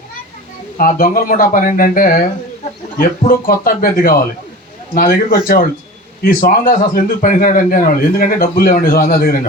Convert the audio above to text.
ఆ దొంగల ముఠా పని ఏంటంటే ఎప్పుడు కొత్త అభ్యర్థి కావాలి. నా దగ్గరికి వచ్చేవాళ్ళు, ఈ స్వామిదాస్ అసలు ఎందుకు పనికిరాడు అంటే అనేవాళ్ళు. ఎందుకంటే డబ్బులు లేవండి స్వామిదాస్ దగ్గర.